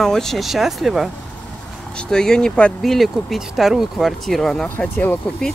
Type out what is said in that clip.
Очень счастлива, что ее не подбили купить вторую квартиру. Она хотела купить.